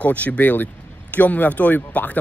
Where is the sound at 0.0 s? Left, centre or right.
Left.